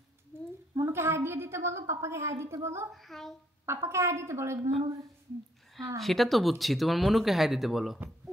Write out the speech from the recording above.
মনুকে high দিয়ে দিতে বলো, পাপাকে হাই দিতে বলো। পাপাকে হাই দিতে বলো মনু। হ্যাঁ। সেটা তো বুঝছি, তোমার মনুকে হাই দিতে বলো।